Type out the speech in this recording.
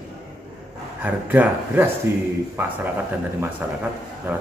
Harga beras di masyarakat dan dari masyarakat.